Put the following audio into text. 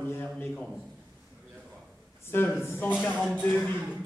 Mais quand même. Seules 142 villes.